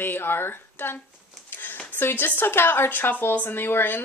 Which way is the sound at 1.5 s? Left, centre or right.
Left.